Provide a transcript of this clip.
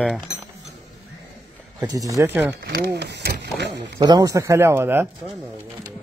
Хотите взять ее? Ну, да, ну, Потому что халява, да? Правильно, да.